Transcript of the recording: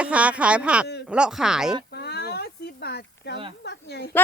ค้าขายผักเลาะขาย ป้า10 บาทกำบักใหญ่